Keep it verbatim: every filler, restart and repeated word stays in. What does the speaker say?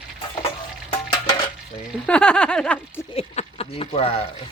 See? Lucky. ดีกว่า